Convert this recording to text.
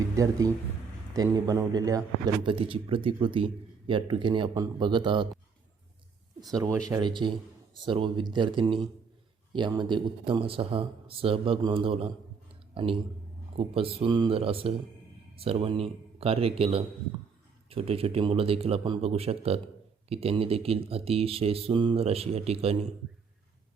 विद्यार्थी त्यांनी बनवलेल्या गणपतीची प्रतिकृती या ठिकाणी आपण बघत आहात. सर्व शाळेचे सर्व विद्यार्थ्यांनी यामध्ये उत्तम असा हा सहभाग नोंदवला आणि खूपच सुंदर असं सर्वांनी कार्य केलं. छोटे छोटे मुलं देखील आपण बघू शकतात की त्यांनी देखील अतिशय सुंदर अशी या ठिकाणी.